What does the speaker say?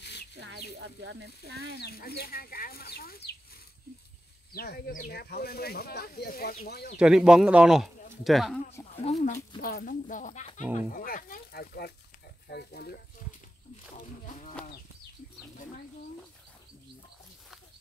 ផ្លែដូចអត់យកមានផ្លែណា គេហាកៅមកផង ណាថោនេះមកដាក់ទៀតគាត់មក ចុះនេះបងដល់នោះចេះ បងនោះដល់នោះដល់ អូ ឲ្យគាត់។